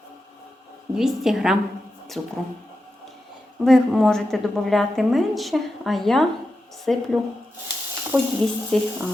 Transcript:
200 грам цукру. Ви можете додати менше, а я сиплю по 200.